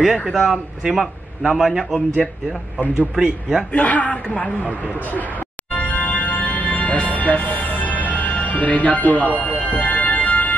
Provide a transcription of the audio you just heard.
Oke, kita simak namanya Om Jet ya, Om Jupri ya. Ya, kembali. Oke. Tes tes gereja tua.